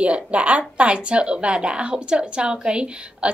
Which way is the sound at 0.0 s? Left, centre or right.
Centre.